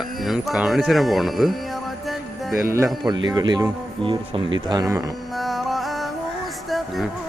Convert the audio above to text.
ഞാൻ കാണിച്ചു തരാൻ പോണത് ഇതെല്ലാ പള്ളികളിലും ഈ ഒരു സംവിധാനം വേണം.